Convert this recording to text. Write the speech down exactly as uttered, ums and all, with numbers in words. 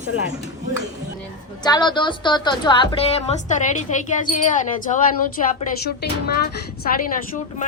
Salad. ચાલો દોસ્તો, તો જો આપણે મસ્ત રેડી થઈ ગયા છીએ અને જવાનું છે આપણે શૂટિંગમાં, સાડીના શૂટ.